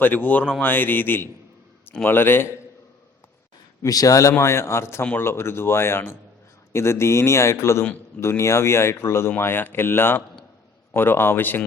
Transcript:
പരിപൂർണമായ രീതിയിൽ വളരെ വിശാലമായ അർത്ഥമുള്ള ഒരു ദുആയാണ്. ഇത് ദീനിയായിട്ടുള്ളതും ദുനിയാവിയായിട്ടുള്ളതുമായ എല്ലാ ഓരോ ആവശ്യങ്ങളും.